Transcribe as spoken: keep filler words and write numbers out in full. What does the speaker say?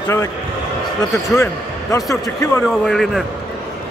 Čovek, da te čujem, da li ste očekivali ovo ili ne?